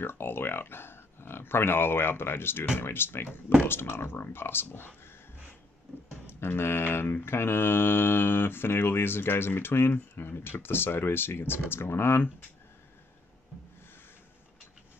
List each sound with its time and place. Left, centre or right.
0.0 s speech: left
2.8 s mantra: left
6.2 s mantra: left